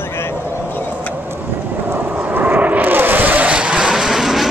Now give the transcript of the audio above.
Okay.